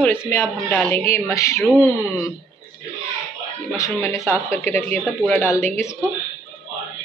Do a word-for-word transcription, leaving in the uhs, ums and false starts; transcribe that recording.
और इसमें अब हम डालेंगे मशरूम। मशरूम मैंने साफ़ करके रख लिया था, पूरा डाल देंगे इसको।